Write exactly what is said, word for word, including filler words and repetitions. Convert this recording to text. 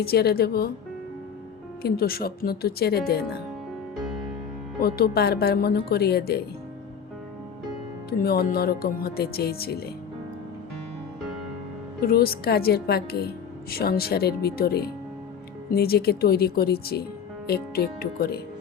ছেড়ে দেব, কিন্তু স্বপ্ন তো ছেড়ে দেয় না। ও তো বারবার মনে করিয়ে দেয়, তুমি অন্যরকম হতে চেয়েছিলে। রোজ কাজের ফাঁকে, সংসারের ভিতরে নিজেকে তৈরি করেছি একটু একটু করে।